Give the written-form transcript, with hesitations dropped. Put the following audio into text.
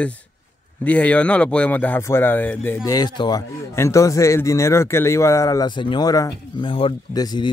Dije yo, no lo podemos dejar fuera de esto, va. Entonces el dinero que le iba a dar a la señora, mejor decidí.